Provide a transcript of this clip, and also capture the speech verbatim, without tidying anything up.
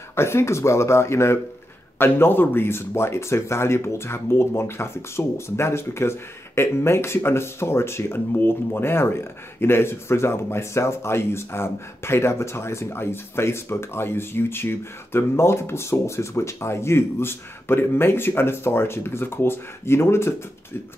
I think as well about, you know, another reason why it's so valuable to have more than one traffic source, and that is because it makes you an authority in more than one area. You know, so for example, myself, I use um, paid advertising, I use Facebook, I use YouTube. There are multiple sources which I use, but it makes you an authority because, of course, in order to